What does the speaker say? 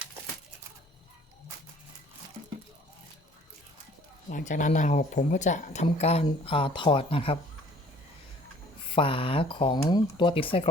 หลังจากนั้นนะครับผมก็จะทำการถอดนะครับ ฝาของตัวติดไส้กร